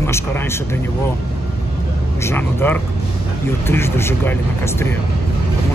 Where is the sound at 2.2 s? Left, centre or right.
Centre.